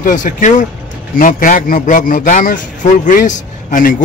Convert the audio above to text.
And secure, no crack, no broke, no damage, full grease, and in good.